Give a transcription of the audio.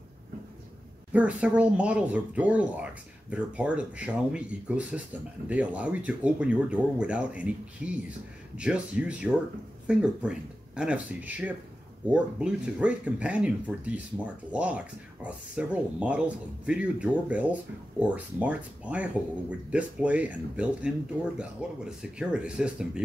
There are several models of door locks that are part of the Xiaomi ecosystem, and they allow you to open your door without any keys. Just use your fingerprint, NFC chip, or Bluetooth. A great companion for these smart locks are several models of video doorbells or smart spyhole with display and built-in doorbell. What would a security system be